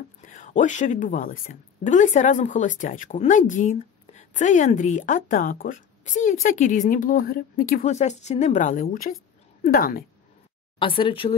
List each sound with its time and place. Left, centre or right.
0.2 s a woman's voice: left
10.8 s a woman's voice: left